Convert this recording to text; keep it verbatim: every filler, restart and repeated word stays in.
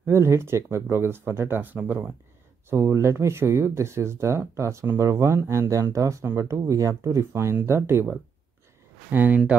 We'll hit check my progress for the task number one. So let me show you, this is the task number one, and then task number two, we have to refine the table. And in task